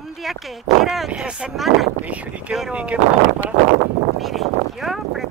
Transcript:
Un día que quiera entre semana. ¿Y qué nos va a preparar? Mire, yo